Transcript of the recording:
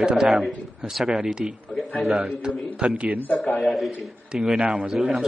Tham tham, Sakkaya Ditthi là thân kiến. Thì người nào mà giữ nắm.